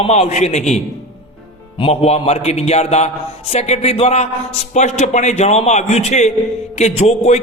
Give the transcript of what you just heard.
આવશે નહીં. મહુવા માર્કેટિંગ યાર્ડના સેક્રેટરી દ્વારા સ્પષ્ટપણે જણાવવામાં આવ્યું છે કે જો કોઈ